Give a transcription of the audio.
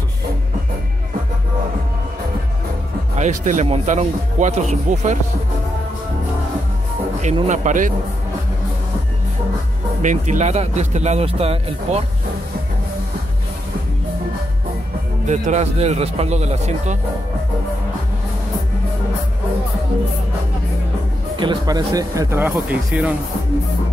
A este le montaron 4 subwoofers en una pared ventilada. De este lado está el port. Detrás del respaldo del asiento. ¿Qué les parece el trabajo que hicieron?